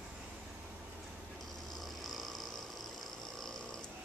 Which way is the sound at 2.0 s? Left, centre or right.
Centre.